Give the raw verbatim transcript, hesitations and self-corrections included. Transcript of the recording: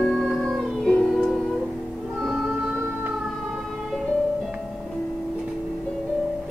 You more.